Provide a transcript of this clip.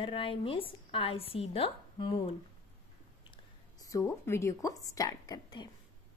Rhyme is I see the moon. So video को start करते हैं।